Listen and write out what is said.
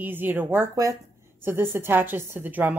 Easier to work with. So this attaches to the Dremel.